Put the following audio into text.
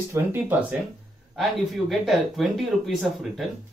20% and if you get a 20 rupees of return,